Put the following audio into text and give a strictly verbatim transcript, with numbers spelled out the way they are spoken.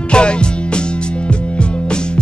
Okay.